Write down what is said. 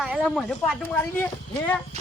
એટલે મને પાટું મારી દે હે.